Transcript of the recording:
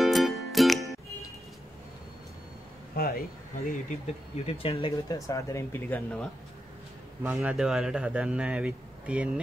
Hi, මගේ YouTube channel එක වෙත සාදරයෙන් පිළිගන්නවා. මං අද ඔයාලට හදන්න ඇවිත් තියෙන්නේ.